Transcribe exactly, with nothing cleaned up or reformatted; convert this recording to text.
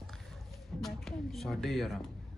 साढ़े ग्यारह।